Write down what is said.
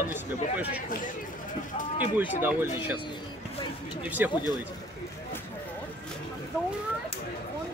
Себе БПшечку и будете довольны и счастливы. И всех уделаете.